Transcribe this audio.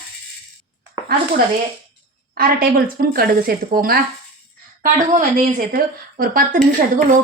அது கூடவே அரை டேபிள் ஸ்பூன் கடுகு சேர்த்துக்கோங்க. கடுகும் வெந்தயம் சேர்த்து ஒரு 10 நிமிஷத்துக்கு லோ